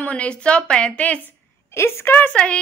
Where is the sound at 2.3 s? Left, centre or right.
Centre.